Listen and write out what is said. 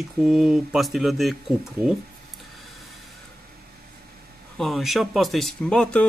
Cu pastilă de cupru. Așa, pasta e schimbată.